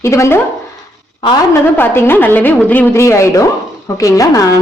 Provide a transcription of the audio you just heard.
இது வந்து ஆறுனதும் பார்த்தீங்கன்னா நல்லாவே உதிரி உதிரி ஆயிடும். ஓகேங்களா? நான்